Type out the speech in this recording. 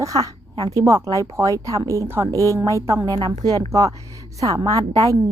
ค่ะ อย่างที่บอก Life Point ทำเองถอนเองไม่ต้องแนะนำเพื่อนก็สามารถได้